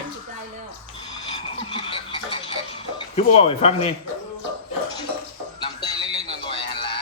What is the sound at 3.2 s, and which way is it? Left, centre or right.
Speech, left.